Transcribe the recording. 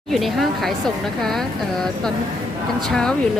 อยู่ในห้างขายส่งนะคะตอนยังเช้าอยู่เลย